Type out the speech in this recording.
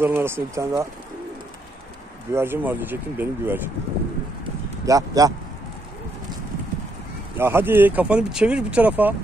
Arasında bir tane daha güvercin var diyecektim. Benim güvercin. Gel gel. Ya hadi kafanı bir çevir bu tarafa.